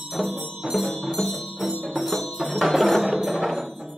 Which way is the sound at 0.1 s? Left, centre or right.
Centre.